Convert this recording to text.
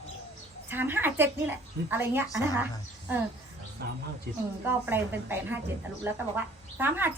357นี่แหละ อะไรเงี้ยนะคะเออ 357 ก็แปลงเป็น857นะลูกแล้วก็บอกว่า357